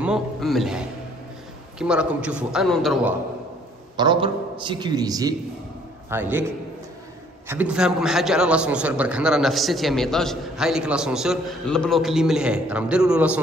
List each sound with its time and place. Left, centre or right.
0.0 s a man's voice: centre
3.9 s a man's voice: centre